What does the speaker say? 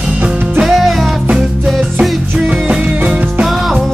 Day after day, sweet dreams fall.